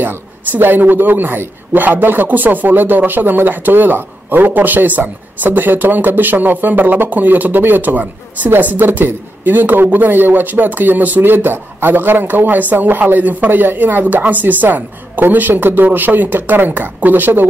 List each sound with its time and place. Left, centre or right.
0.0 s a woman's voice: right